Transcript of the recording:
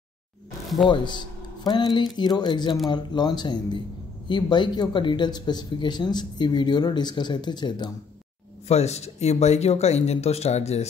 Boys, finally Hero XMR launch అయింది. ఈ bike యొక్క డీటెయిల్ స్పెసిఫికేషన్స్ ఈ వీడియోలో డిస్కస్ అయితే చేద్దాం. ఫస్ట్ ఈ బైక్ యొక్క ఇంజిన్తో స్టార్ట్ చేస్తే.